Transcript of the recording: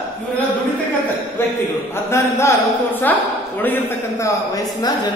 ಇವರೆಲ್ಲ ದುಡಿತಕ್ಕಂಥ ವ್ಯಕ್ತಿಗಳು. 16ರಿಂದ 60 ವರ್ಷ ಒಳಗಿರ್ತಕ್ಕಂಥ ವಯಸ್ಸಿನ.